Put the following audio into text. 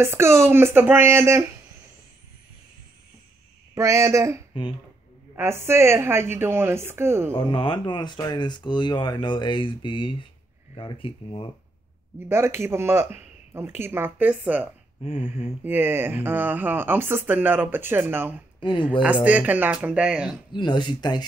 School, Mr. Brandon. Brandon. I said, how you doing in school? Oh, no, I'm doing straight in school. You already know A's, B's. Gotta keep them up. You better keep them up. I'm gonna keep my fists up. Mm-hmm. Yeah. Uh-huh. I'm Sister Nuttall, but you know. Anyway, I still can knock them down. You know she thinks.